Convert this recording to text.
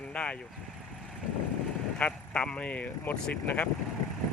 ได้อยู่ ถ้าต่ำนี่หมดสิทธิ์นะครับ